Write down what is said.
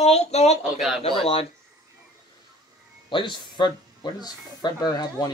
No. Oh, God, what? Never mind. Why does Fredbear have one